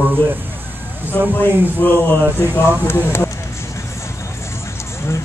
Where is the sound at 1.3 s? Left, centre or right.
Left.